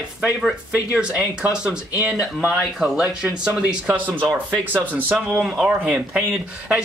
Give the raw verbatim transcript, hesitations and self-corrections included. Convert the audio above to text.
Favorite figures and customs in my collection. Some of these customs are fix-ups and some of them are hand-painted. As